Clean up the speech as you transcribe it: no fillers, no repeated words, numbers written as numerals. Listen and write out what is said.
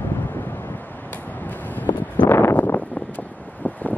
(no speech)